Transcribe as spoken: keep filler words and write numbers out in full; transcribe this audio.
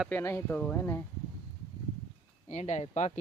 આપે નહીં તો એને એંડા પાકી.